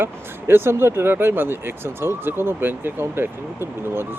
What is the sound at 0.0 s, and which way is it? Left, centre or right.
Speech, right.